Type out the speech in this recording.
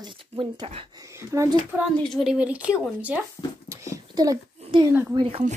It's winter. And I just put on these really, really cute ones, yeah? They're like really comfy.